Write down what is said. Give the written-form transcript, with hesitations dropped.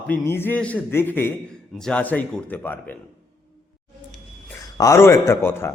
আপনি নিজে এসে দেখে যাচাই করতে পারবেন। আরও একটা কথা।